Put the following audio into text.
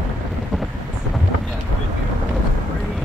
Yeah.